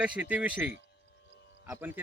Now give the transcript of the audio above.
शेतीविषयी आपण.